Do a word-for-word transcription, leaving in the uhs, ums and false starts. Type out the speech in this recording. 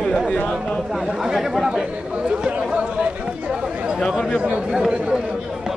यहाँ पर भी अपनी।